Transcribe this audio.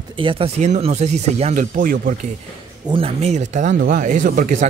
Ella está haciendo, no sé si sellando el pollo, porque una media le está dando, va. Eso, porque